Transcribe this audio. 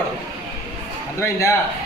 అర్థమైందా?